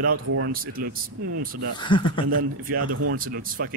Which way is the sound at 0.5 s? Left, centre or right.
Right.